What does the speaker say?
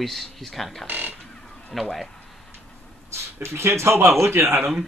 He's kind of cocky, in a way. If you can't tell by looking at him.